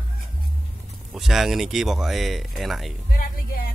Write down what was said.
Usaha ngene iki pokoke enak iki.